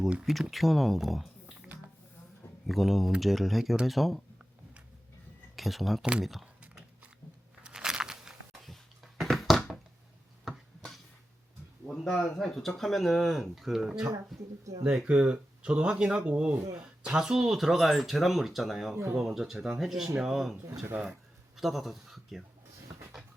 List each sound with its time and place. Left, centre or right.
0.5 s speech: centre
2.6 s speech: centre
5.5 s speech: centre
6.4 s a sound: centre
8.6 s a sound: centre
11.9 s speech: centre
14.8 s speech: centre
20.9 s speech: right
21.5 s speech: centre